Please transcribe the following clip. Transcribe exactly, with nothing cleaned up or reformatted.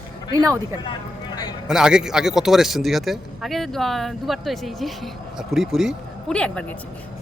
রীনা অধিকারী। মানে আগে আগে কতবার এসেছেন দীঘাতে? আগে আহ, দুবার তো এসেইছি। আর পুরী? পুরী? পুরী একবার গেছি।